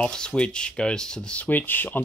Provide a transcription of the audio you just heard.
Off switch goes to the switch. On